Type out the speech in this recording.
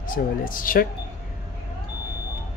So let's check.